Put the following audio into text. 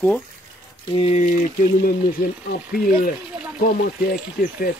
E ke nou menm nou jwenn anpil kòmantè ki te fèt.